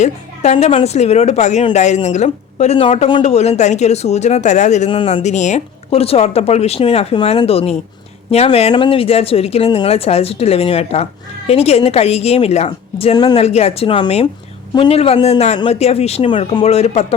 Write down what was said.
തന്റെ മനസ്സിൽ ഇവരോട് പകയുണ്ടായിരുന്നെങ്കിലും ഒരു നോട്ടം കൊണ്ട് പോലും തനിക്കൊരു സൂചന തരാതിരുന്ന നന്ദിനിയെ കുറിച്ച് ഓർത്തപ്പോൾ വിഷ്ണുവിന് അഭിമാനം തോന്നി. ഞാൻ വേണമെന്ന് വിചാരിച്ച് ഒരിക്കലും നിങ്ങളെ ചതിച്ചിട്ടില്ല വിനുവേട്ടാ. എനിക്കതിന് കഴിയുകയുമില്ല. ജന്മം നൽകിയ അച്ഛനും അമ്മയും മുന്നിൽ വന്ന് നിന്ന് ആത്മഹത്യാ ഭീഷണി മുഴക്കുമ്പോൾ ഒരു